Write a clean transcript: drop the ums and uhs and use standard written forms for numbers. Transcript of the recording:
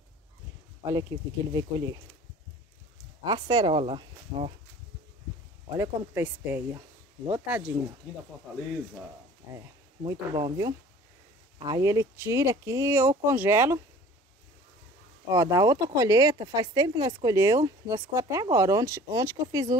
Olha aqui o que que ele veio colher. Acerola, ó. Olha como que tá esse pé aí, ó. Lotadinho. Aqui na Fortaleza. É, muito bom, viu? Aí ele tira aqui, eu congelo. Ó, da outra colheita, faz tempo que nós colheu, nós ficou até agora. Onde que eu fiz o